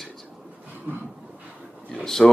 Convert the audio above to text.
You know, so.